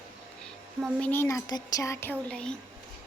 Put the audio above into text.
मम्मीने ना आता चहा ठेवला आहे.